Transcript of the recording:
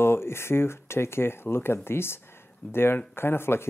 So if you take a look at these, they're kind of like